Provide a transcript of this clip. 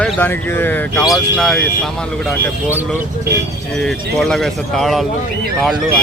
దానికి కావాల్సిన ఈ సామాన్లు కూడా, అంటే బోన్లు, ఈ కోళ్ళ వేసే తాళ్ళు.